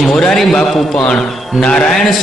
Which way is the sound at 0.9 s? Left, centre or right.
Left.